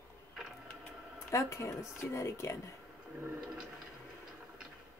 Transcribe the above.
Okay, let's do that again.